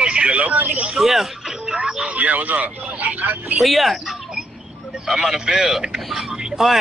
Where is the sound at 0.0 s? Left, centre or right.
Right.